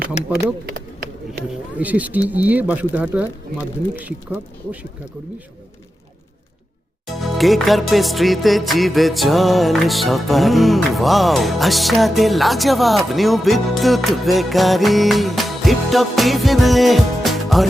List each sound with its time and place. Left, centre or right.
0.2 s speech: left
0.6 s a sound: right
1.7 s speech: centre
7.1 s music: centre